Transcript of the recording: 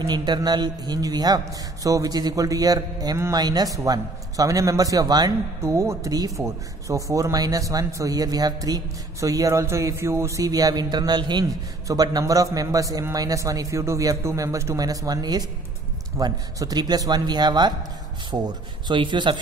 In internal hinge we have, so which is equal to here m minus 1. So how many members we have? 1, 2, 3, 4. So 4 minus 1, so here we have 3. So here also if you see we have internal hinge, so but number of members m minus 1, if you do, we have 2 members, 2 minus 1 is 1. So 3 plus 1 we have our 4. So if you substitute